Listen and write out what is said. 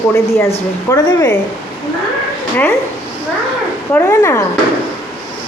করে দিয়ে আসবে, করে দেবে? হ্যাঁ, করবে না?